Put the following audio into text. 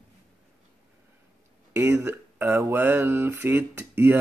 إذ أوى الفتية.